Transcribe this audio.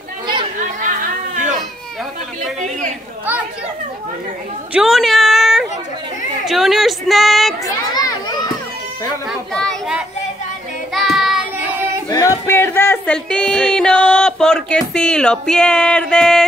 Junior! Junior's next. No pierdas el tino, porque si lo pierdes.